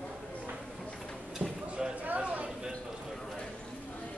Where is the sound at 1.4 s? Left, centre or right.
Right.